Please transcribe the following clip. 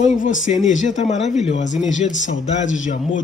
Em você. A energia tá maravilhosa, energia de saudade, de amor,